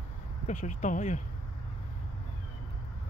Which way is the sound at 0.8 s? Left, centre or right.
Left.